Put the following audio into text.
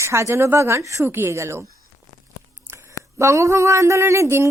সাজানো বাগান শুকিয়ে গেল। বঙ্গভঙ্গ আন্দোলনের দিন।